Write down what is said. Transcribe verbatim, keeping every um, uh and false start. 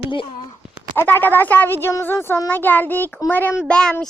Evet arkadaşlar, videomuzun sonuna geldik. Umarım beğenmişsinizdir.